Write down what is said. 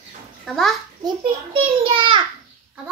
Apa? Dipitin ya.